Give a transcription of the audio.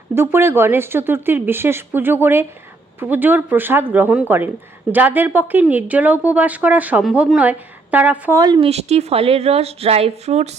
দুপুরে গণেশ চতুর্থীর বিশেষ পুজো করে পুজোর প্রসাদ গ্রহণ করেন। যাদের পক্ষে নির্জলা উপবাস করা সম্ভব নয়, তারা ফল, মিষ্টি, ফলের রস, ড্রাই ফ্রুটস।